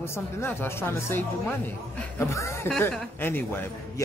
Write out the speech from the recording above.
Was something else. I was trying to save you money. Anyway, yeah.